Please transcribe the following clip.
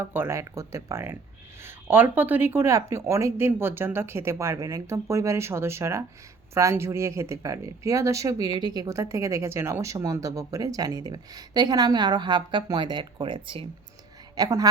কলা অ্যাড করতে পারেন। অল্প তৈরি করে আপনি অনেক দিন পর্যন্ত খেতে পারবেন, একদম পরিবারের সদস্যরা প্রাণ ঝুরিয়ে খেতে পারবে। প্রিয় দর্শক, ভিডিওটি কে কোথা থেকে দেখেছেন অবশ্য মন্তব্য করে জানিয়ে দেবেন। তো এখানে আমি আরও হাফ কাপ ময়দা অ্যাড করেছি। এখন।